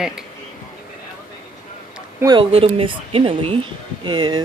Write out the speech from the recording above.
Well, little Miss Emily is.